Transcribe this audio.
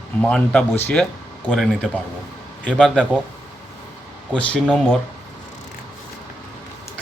মানটা বসিয়ে করে নিতে পারবো। এবার দেখো, কোশ্চিন নম্বর।